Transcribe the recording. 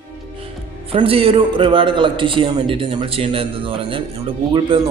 friends, ഈ ഒരു reward collect ചെയ്യാൻ വേണ്ടിയിട്ട് നമ്മൾ ചെയ്യേണ്ടത് എന്തെന്ന് പറഞ്ഞാൽ നമ്മുടെ ഗൂഗിൾ പേ ഒന്ന്